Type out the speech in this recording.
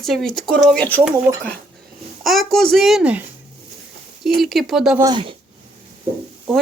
Від коров'ячого молока. А козине тільки подавай.